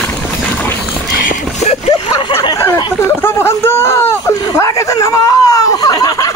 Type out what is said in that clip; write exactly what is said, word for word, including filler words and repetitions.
বন্ধু হয়ে গেছে, নামাও।